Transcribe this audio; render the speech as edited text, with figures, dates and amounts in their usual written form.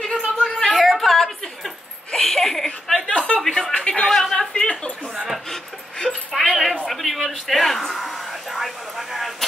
Because I'm not gonna have Here, Pops. Here. I know, because I know how that feels. Finally, I have somebody who understands.